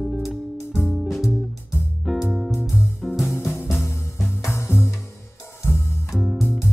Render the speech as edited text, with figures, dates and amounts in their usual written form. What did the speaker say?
(no speech)